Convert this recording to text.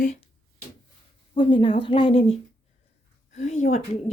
โอ้ย ไม่หนาวเท่าไหร่เนี่ยนี่ เฮ้ย ยอด